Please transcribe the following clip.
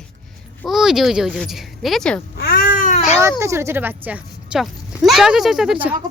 ওই যে ওই যে ওই যে ওই যে, দেখেছো কত ছোট ছোট বাচ্চা। চ চ চ চ চ।